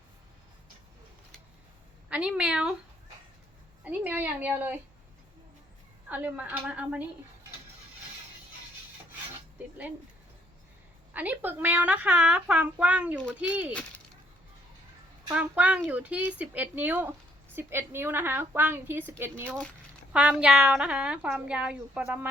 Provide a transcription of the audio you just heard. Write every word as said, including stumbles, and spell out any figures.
อันนี้แมว อันนี้แมวอย่างเดียวเลย เอาเร็วมา เอามา เอามานี่ ติดเล่น อันนี้ปึกแมวนะคะ ความกว้างอยู่ที่ ความกว้างอยู่ที่ สิบเอ็ด นิ้ว สิบเอ็ด นิ้วนะคะ กว้างอยู่ที่ สิบเอ็ด นิ้ว ความยาวนะคะ ความยาวอยู่ประมาณ